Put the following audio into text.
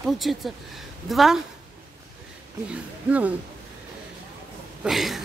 Получается, два, ну,